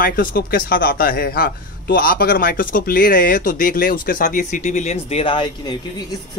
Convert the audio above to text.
Microscope के साथ आता है। हाँ, तो आप अगर माइक्रोस्कोप ले रहे हैं तो देख ले उसके साथ ये CTV lens दे रहा है कि नहीं, क्योंकि इस